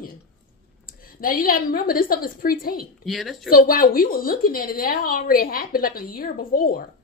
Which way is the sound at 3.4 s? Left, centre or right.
Left.